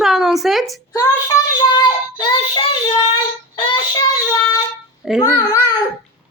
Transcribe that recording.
Anons et. Hırsız var, hırsız var, hırsız var. Evet. Var var.